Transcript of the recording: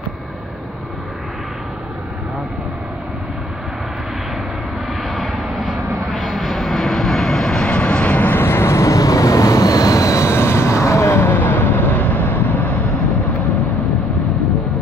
(no speech)